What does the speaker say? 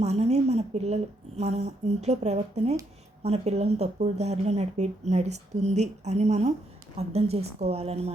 మనమే మన పిల్లలు, మన ఇంట్లో ప్రవర్తనే మన పిల్లల్ని తప్పుడు దారిలో నడిస్తుంది అని మనం అర్థం చేసుకోవాలన్నమాట.